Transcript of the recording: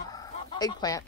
Eggplant.